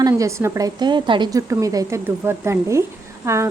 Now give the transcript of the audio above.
స్నానం చేసినప్పుడైతే తడి జుట్టు మీద అయితే దువ్వద్దండి.